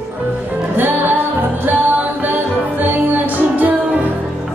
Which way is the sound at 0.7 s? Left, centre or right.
Right.